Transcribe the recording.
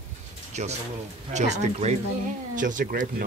Just the grape. Just the grape. No.